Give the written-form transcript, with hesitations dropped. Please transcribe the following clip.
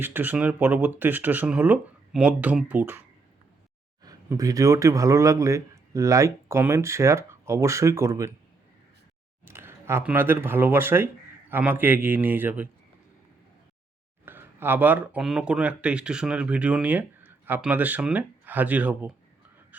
স্টেশনের পরবর্তী স্টেশন হলো মধ্যমপুর। ভিডিওটি ভালো লাগলে like, comment, share অবশ্যই করবেন। আপনাদের ভালোবাসাই আমাকে এগিয়ে নিয়ে যাবে। আবার অন্য কোনো একটা স্টেশনের ভিডিও নিয়ে আপনাদের সামনে হাজির হব।